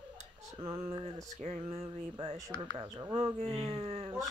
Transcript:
Some movie, The Scary Movie by Super Browser Logan.